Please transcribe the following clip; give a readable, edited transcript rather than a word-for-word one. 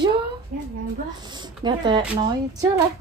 Yo. Ya, Mbah. Gatekno ijo lah.